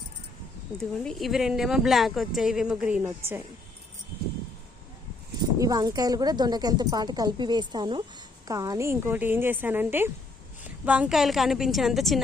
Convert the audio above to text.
ఇదిగోండి, ఇవి రెండేమో బ్లాక్ వచ్చాయి, ఇవేమో గ్రీన్ వచ్చాయి. ఈ వంకాయలు కూడా దొండకాయలతో పాటు కలిపి వేస్తాను. కానీ ఇంకోటి ఏం చేస్తానంటే వంకాయలు కనిపించినంత చిన్న.